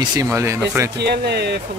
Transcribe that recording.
Em cima ali, na frente. Esse aqui ele.